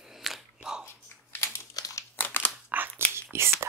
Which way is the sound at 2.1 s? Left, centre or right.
Left.